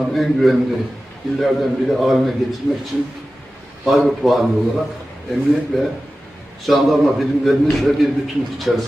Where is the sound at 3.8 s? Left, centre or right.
Centre.